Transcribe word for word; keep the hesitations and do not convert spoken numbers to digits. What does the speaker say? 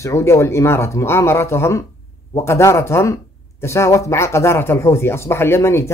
السعودية والإمارات مؤامرتهم وقذارتهم تساوت مع قذارة الحوثي. أصبح اليمني.